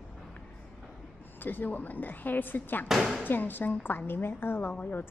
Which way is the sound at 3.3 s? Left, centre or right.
Left.